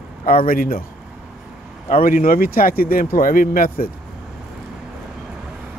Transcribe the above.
I already know. I already know every tactic they employ, every method.